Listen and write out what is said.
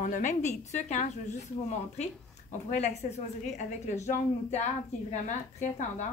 On a même des tuques, hein, je veux juste vous montrer. On pourrait l'accessoiriser avec le jaune moutarde qui est vraiment très tendance.